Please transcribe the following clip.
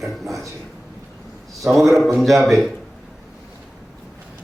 ઘટના છે. સમગ્ર પંજાબે.